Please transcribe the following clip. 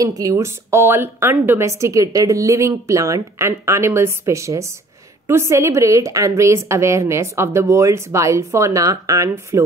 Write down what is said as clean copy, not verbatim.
includes all undomesticated living plant and animal species to celebrate and raise awareness of the world's wild fauna and flora.